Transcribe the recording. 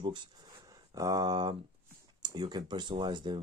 Books. You can personalize them.